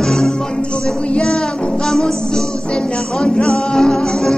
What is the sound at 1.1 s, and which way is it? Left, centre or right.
Child singing, centre.